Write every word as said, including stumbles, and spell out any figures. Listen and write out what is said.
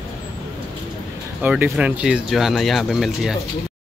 और डिफरेंट चीज़ जो है ना यहाँ पे मिलती है।